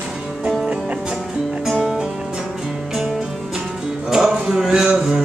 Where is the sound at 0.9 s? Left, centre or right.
Right.